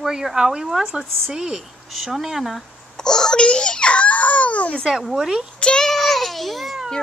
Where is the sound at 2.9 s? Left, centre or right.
Centre.